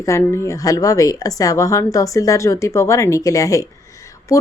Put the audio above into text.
ठिकाणी हलवावे, असे आवाहन तहसीलदार ज्योती पवार यांनी केले आहे.